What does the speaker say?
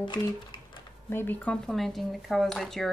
Will be maybe complementing the colors that you're